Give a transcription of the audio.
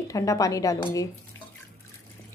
ठंडा पानी डालूंगी।